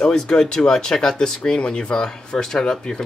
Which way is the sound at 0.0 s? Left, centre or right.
Centre.